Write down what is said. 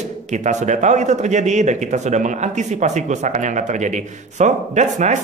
Kita sudah tahu itu terjadi dan kita sudah mengantisipasi kerusakan yang akan terjadi. So, that's nice.